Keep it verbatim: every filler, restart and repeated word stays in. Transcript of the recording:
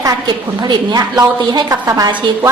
การเก็บผลผลิตเนี้ยเราตีให้กับสมาชิกว่า